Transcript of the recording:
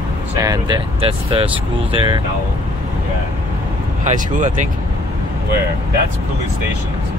And that's the school there. No, yeah. High school, I think. Where? That's police stations.